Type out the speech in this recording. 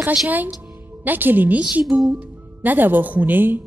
قشنگ نه کلینیکی بود، نه دواخونه.